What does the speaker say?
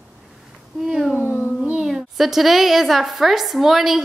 So today is our first morning.